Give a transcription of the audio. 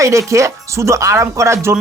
রেখে শুধু আরাম করার জন্য।